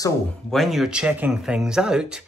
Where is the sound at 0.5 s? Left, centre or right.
Centre.